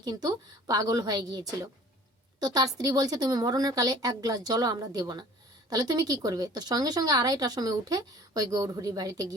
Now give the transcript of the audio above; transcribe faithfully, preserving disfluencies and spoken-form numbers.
কিন্তু পাগল হয়ে গিয়েছিল। তো তার স্ত্রী বলছে, তুমি মরণের কালে এক গ্লাস জলও আমরা দেবো না, তাহলে তুমি কি করবে? তো সঙ্গে সঙ্গে আড়াইটার সময় উঠে ওই গৌরহরির বাড়িতে গিয়ে।